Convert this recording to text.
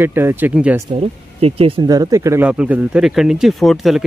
Checking చేస్తారు. Check చేసిన తర్వాత ఇక్కడ లోపలికి వెళ్తారు. ఇక్కడ నుంచి ఫోర్ట్ తలకి.